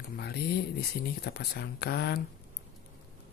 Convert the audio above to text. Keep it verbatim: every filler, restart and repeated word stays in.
Kembali di sini kita pasangkan.